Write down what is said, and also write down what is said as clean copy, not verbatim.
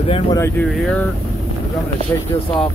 Then what I do here is I'm going to take this off.